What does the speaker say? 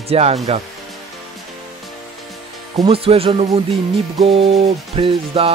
Byanga. Ku munsi w'ejo n'ubundi nibwo perezida.